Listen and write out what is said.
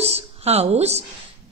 House.